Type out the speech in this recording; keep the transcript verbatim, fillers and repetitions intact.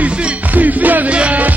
C, C,